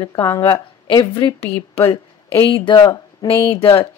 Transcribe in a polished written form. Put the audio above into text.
இருக்காங்க. Every people, either, neither.